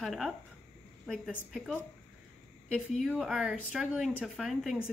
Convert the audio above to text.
Cut up, like this pickle. If you are struggling to find things